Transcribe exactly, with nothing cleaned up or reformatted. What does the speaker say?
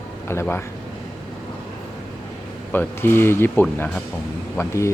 อะไรวะ เปิดที่ญี่ปุ่นนะครับผมวันที่